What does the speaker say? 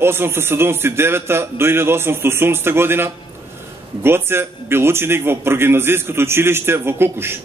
1879 до 1880 година Гоце бил ученик во прогимназиското училиште во Кукуш.